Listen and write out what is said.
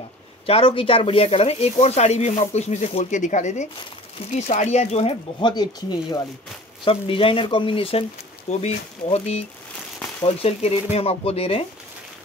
चारों की चार बढ़िया कलर है। एक और साड़ी भी हम आपको इसमें से खोल के दिखा देते, क्योंकि साड़ियाँ जो है बहुत ही अच्छी है। ये वाली सब डिजाइनर कॉम्बिनेशन, वो भी बहुत ही होलसेल के रेट में हम आपको दे रहे हैं।